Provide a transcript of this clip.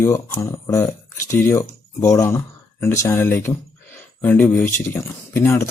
ആണ് ഇവിടെ സ്റ്റീരിയോ ബോർഡാണ് രണ്ട് ചാനലിലേക്കും വേണ്ടി ഉപയോഗിച്ചിരിക്കുന്നത്. പിന്നെ അടുത്ത.